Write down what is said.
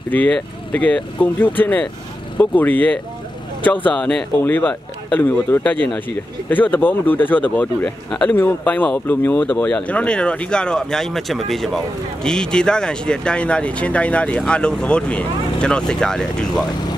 တွေရဲ့တကယ်ဂုဏ်ပြုတဲ့ပုဂ္ဂိုလ်တွေရဲ့ကျောက်စာနဲ့ပုံလေးပါအဲ့လိုမျိုးပေါ့သူတို့တက်ကျင်တာရှိတယ်။တချို့သဘောမတူတချို့သဘောတူတယ်။အဲ့လိုမျိုးပိုင်းမှာရောဘယ်လိုမျိုးသဘောရလဲ။ ကျွန်တော်နေတော့အဓိကတော့အများကြီးမှတ်ချက်မပေးချင်ပါဘူး။ဒီဒေသခံရှိတဲ့တိုင်းရင်းသားတွေချင်းတိုင်းရင်းသားတွေအားလုံးသဘောတူရင်ကျွန်တော်စိတ်ထားလည်းအတူတူပါပဲ။